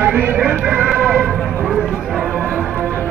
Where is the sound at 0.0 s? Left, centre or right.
Right.